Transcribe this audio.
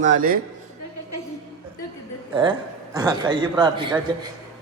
എന്നാല് കൈ പ്രാർത്ഥിക്കാൻ.